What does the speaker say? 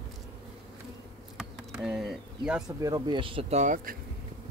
Ja sobie robię jeszcze tak.